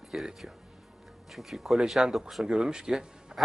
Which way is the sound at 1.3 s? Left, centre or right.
Centre.